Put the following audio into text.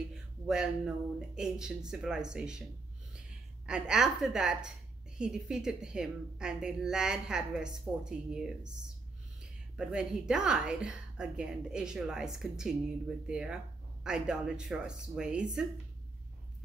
Well-known ancient civilization. And after that, he defeated him, and the land had rest 40 years. But when he died, again, the Israelites continued with their idolatrous ways.